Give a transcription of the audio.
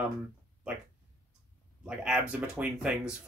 like abs in between things.